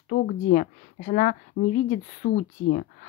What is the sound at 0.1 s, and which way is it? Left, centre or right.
A woman's voice, left.